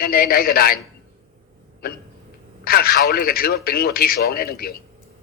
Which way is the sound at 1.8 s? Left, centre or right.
Left.